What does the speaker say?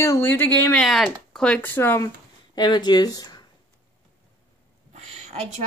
Leave the game and click some images. I try.